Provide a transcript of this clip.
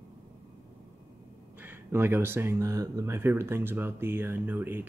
And like I was saying, my favorite things about the Note 8